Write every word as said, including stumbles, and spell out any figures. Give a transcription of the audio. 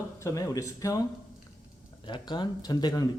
처음에 우리 수평, 약간 전대각.